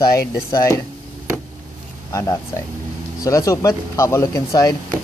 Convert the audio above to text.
Side, this side, and that side. So let's open it, have a look inside.